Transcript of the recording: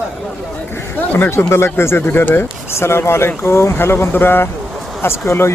অনেক সুন্দর লাগতেছে দুইটারে। আসসালামু আলাইকুম, হ্যালো বন্ধুরা, আজকে হলো।